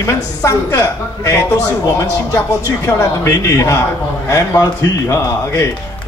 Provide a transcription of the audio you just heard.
你们三个，哎，都是我们新加坡最漂亮的美女哈，MRT 哈，OK。